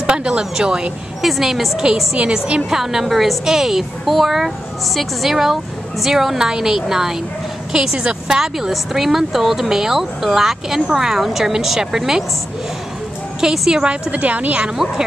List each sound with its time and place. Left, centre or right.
0.0 s a woman's voice: centre
1.2 s a woman's voice: centre
13.4 s a woman's voice: centre
14.1 s a woman's voice: right